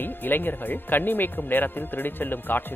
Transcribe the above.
இளைஞர்கள் கண்ணிமைக்கும் நேரத்தில் திருடிச் செல்லும் காட்சி.